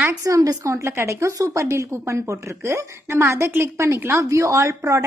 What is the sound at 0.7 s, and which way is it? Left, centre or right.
Speech, right.